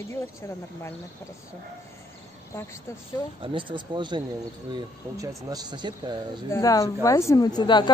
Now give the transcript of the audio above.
Ходила вчера нормально, хорошо. Так что все. А место расположения, вот вы, получается, наша соседка живет Да, в Азимуте, да.